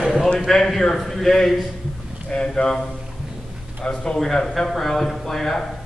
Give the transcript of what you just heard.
Only been here a few days, and I was told we had a pep rally to play at.